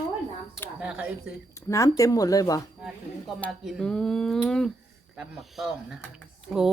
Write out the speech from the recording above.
มาค่ะ FC น้ำเต็มหมดเลยบ่ มาถึงก็มากิน อืม ตำหมักต้องนะคะ โอ้